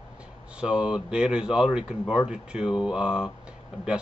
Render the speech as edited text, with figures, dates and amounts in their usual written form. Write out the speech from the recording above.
So data is already converted to